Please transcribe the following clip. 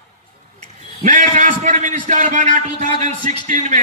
मैं transport minister बना 2016 में।